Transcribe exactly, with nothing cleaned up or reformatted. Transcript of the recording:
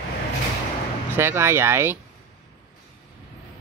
Xe của ai vậy?